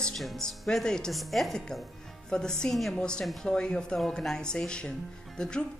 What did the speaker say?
Questions whether it is ethical for the senior-most employee of the organization, the group